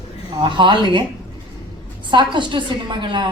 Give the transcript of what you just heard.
ಹಾಲ್ಗೆ ಸಾಕಷ್ಟು ಸಿನಿಮಾಗಳ.